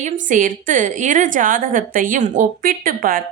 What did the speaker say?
சேர்த்து இரு ஜாதகத்தையும் ஒப்பிட்டு பார்த்து.